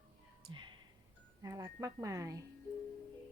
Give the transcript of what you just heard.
น่ารักมากมาย